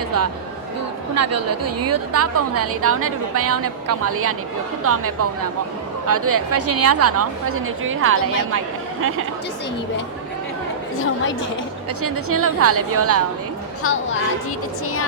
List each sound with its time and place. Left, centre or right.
1.1 s a woman's voice: right
12.0 s a woman's voice: right
13.8 s a woman's voice: left